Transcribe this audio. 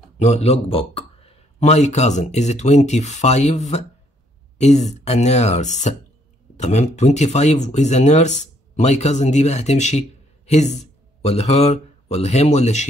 Logbook. My cousin is 25 is a nurse. تمام، 25 is a nurse. My cousin دي بقى هتمشي his ولا her ولا him ولا she؟